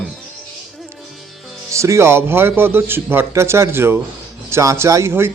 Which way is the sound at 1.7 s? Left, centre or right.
Right.